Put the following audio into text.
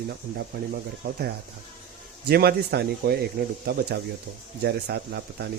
ઊંડા પાણીમાં ગરકાવ થયા હતા, જેમાંથી સ્થાનિકોએ એકને ડૂબતા બચાવ્યો હતો, જ્યારે 7 લાપતાની.